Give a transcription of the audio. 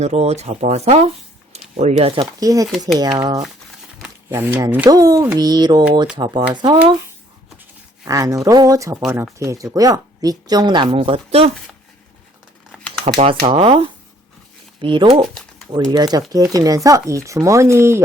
으로 접어서 올려접기 해주세요. 옆면도 위로 접어서 안으로 접어넣기 해주고요. 위쪽 남은 것도 접어서 위로 올려접기 해주면서 이 주머니.